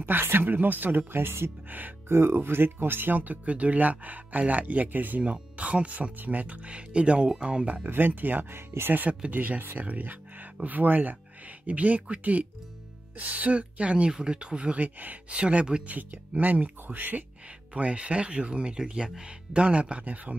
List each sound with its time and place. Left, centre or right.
0.0 s speech: right
3.2 s speech: right
5.2 s speech: right
7.6 s speech: right
7.9 s speech: right
8.5 s speech: right
9.3 s speech: right
14.8 s speech: right
15.3 s speech: right
15.9 s speech: right
17.7 s speech: right